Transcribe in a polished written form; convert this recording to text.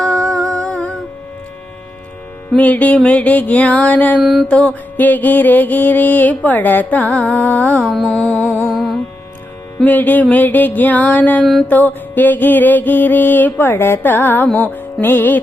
మిడిమిడి జ్ఞానంతో ఎగిరెగిరి పడతాము, మిడిమిడి జ్ఞానంతో ఎగిరెగిరి పడతాము. నీ.